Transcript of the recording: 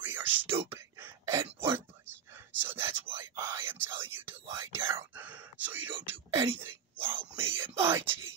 Are stupid and worthless. So that's why I am telling you to lie down so you don't do anything while me and my team.